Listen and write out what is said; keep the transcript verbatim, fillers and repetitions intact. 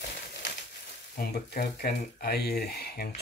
Membekalkan air yang